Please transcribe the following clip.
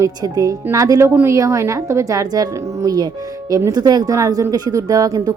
ইচ্ছে দেয়, না দিলেও কোনো ইয়ে হয় না, তবে যার যার ইয়ে। এমনিতে তো একজন আরেকজনকে সিঁদুর দেওয়া কিন্তু।